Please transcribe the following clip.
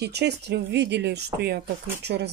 Части увидели, что я как что.